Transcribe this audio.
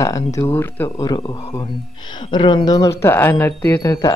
Andurta uru uhun. Rondonurta anatita.